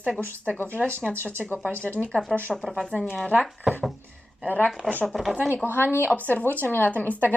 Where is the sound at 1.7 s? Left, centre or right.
Left.